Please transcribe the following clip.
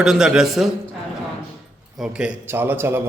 ఉందా డ్రెస్? చాలా బాగుంది. ఓకే, చాలా చాలా.